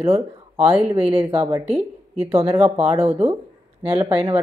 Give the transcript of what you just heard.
ఇందులో ఆయిల్ వేయలేదు కాబట్టి ఇది తొందరగా పాడవదు, నెల పైన.